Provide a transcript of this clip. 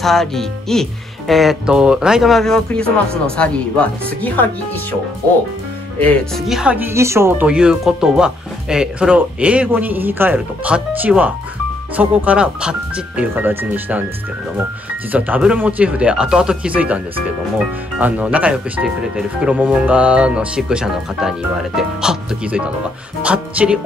サリー、ナイトメアビフォアクリスマスのサリーは、継ぎはぎ衣装を、継ぎはぎ衣装ということは、それを英語に言い換えるとパッチワーク。そこからパッチっていう形にしたんですけれども、実はダブルモチーフで後々気づいたんですけども、仲良くしてくれてる袋モモンガの飼育者の方に言われて、はっと気づいたのが、パッチリ。